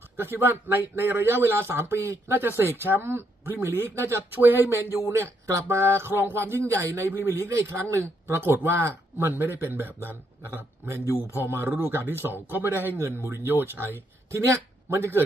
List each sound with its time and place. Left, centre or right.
0.2 s speech: right
11.1 s speech: left
11.4 s speech: right